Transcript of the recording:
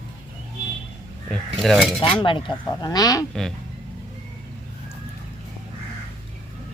இதில் வைங்க. தான் படிக்க போகிறேனே. ம்.